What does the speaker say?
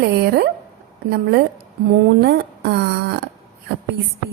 Layer നമ്മൾ 3 piece.